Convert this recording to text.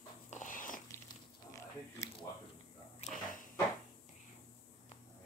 I think she used to watch it.